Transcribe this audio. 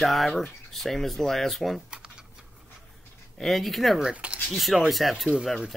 Diver, same as the last one. And you can never, you should always have two of everything.